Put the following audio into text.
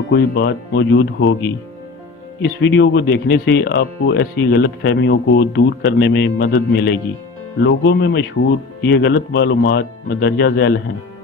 कोई बात मौजूद होगी। इस वीडियो को देखने से आपको ऐसी गलत फहमियों को दूर करने में मदद मिलेगी। लोगों में मशहूर ये गलत मालूमात मुंदरजा ज़ैल हैं।